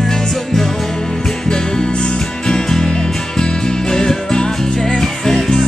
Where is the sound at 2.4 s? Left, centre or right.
Centre.